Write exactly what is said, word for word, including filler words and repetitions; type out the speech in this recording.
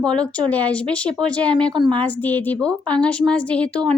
বলক চলে আসবে, সে পর্যায়ে আমি এখন মাছ দিয়ে দিব। পাঙাশ মাছ যেহেতু।